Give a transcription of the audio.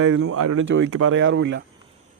ആരോടും പറയാറുമില്ല.